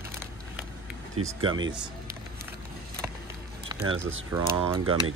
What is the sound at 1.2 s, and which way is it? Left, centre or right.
Speech, right.